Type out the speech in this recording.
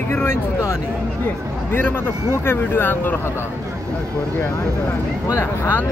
के रोइन्छु त अनि मेरोमा त 4K video हान्दो रह त। मैले हाल्नु।